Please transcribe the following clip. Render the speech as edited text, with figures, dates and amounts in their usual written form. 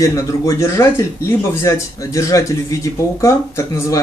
Отдельно другой держатель, либо взять держатель в виде паука, так называемый.